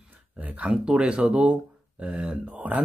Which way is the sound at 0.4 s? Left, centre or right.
Right.